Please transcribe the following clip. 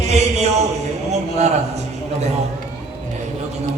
KBO 응원 문화라든지 이런 거, 네, 여기는.